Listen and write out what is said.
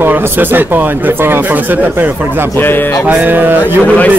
For a certain point, for a certain period, for example, you will be.